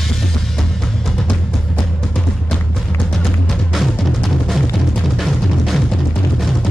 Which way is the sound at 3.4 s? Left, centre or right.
Centre.